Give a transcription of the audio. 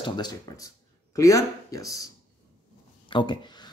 Of the statements. Clear? Yes. Okay.